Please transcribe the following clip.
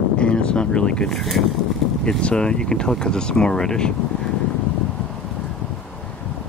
And it's not really good for you. It's you can tell because it's more reddish.